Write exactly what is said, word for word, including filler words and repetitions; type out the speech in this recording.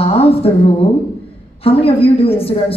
Half the room. How many of you do Instagram?